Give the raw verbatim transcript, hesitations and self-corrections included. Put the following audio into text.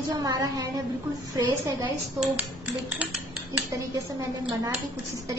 जो हमारा हैंड है बिल्कुल फ्रेश है गाइस। तो देखिए इस तरीके से मैंने बना ली कुछ इस तरीके।